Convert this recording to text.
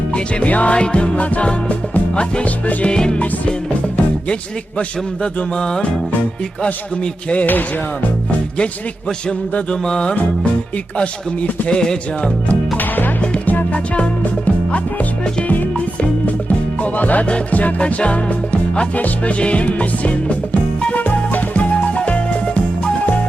Gecemi aydınlatan ateş böceğim misin? Gençlik başımda duman, ilk aşkım ilk heyecan. Gençlik başımda duman, ilk aşkım ilk heyecan. Kovaladıkça kaçan ateş böceğim misin? Kovaladıkça kaçan ateş böceğim misin?